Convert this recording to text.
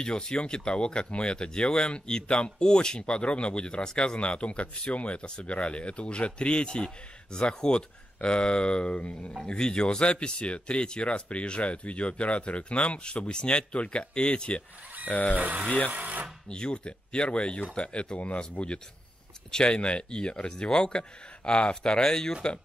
Видеосъемки того, как мы это делаем. И там очень подробно будет рассказано о том, как все мы это собирали. Это уже третий заход видеозаписи. Третий раз приезжают видеооператоры к нам, чтобы снять только эти две юрты. Первая юрта — это у нас будет чайная и раздевалка, а вторая юрта.